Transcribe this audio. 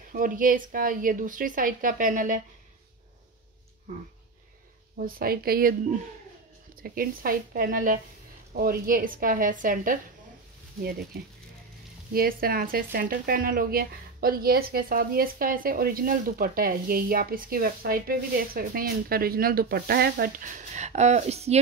और ये इसका ये दूसरी साइड का पैनल है, हाँ उस साइड का ये second side panel है। और ये इसका है सेंटर, ये देखें ये इस तरह से सेंटर पैनल हो गया। और ये इसके साथ ये इसका ऐसे ओरिजिनल दुपट्टा है, यही आप इसकी वेबसाइट पे भी देख सकते हैं, इनका ओरिजिनल दुपट्टा है। बट ये।